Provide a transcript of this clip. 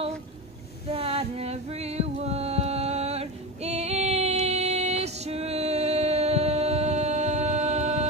That every word is true.